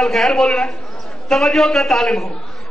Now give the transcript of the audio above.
खैर बोलना, तवज्जो का तालिब हो।